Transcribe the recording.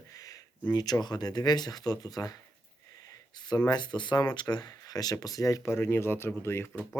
Нічого не дивився, хто тут. Самець, то самочка. Хай ще посидять пару днів, завтра буду їх пропоїти.